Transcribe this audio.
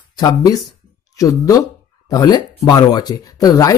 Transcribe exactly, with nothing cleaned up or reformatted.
ছাব্বিশ, চোদ্দ, তাহলে বারো আছে। তাহলে রাইট।